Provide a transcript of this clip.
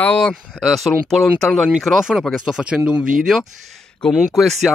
Ciao, sono un po' lontano dal microfono perché sto facendo un video. Comunque siamo.